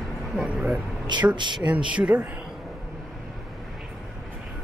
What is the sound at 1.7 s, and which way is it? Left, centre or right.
Speech, centre.